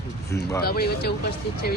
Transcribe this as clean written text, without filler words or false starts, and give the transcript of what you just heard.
તો આપણી વચ્ચે ઉપસ્થિત છે.